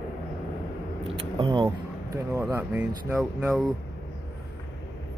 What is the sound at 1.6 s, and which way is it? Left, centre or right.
Speech, centre.